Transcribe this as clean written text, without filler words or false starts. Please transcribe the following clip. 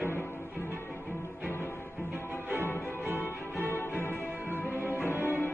(no speech)